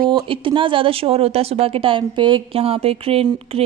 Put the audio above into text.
तो इतना ज़्यादा शोर होता है सुबह के टाइम पे। यहाँ पे क्रेन।